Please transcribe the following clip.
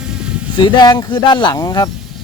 สีแดงคือด้านหลังครับ